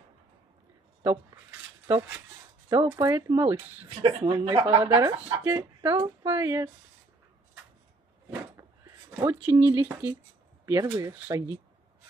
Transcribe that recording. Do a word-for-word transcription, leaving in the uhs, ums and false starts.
Топ, топ, топает малыш, с мамой по дорожке топает. Очень нелегки первые шаги.